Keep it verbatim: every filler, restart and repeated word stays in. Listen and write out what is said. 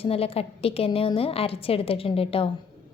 നല്ല കട്ടിക്ക് തന്നെ ഒന്ന് അരച്ചെടുത്തിട്ടുണ്ട് കേട്ടോ.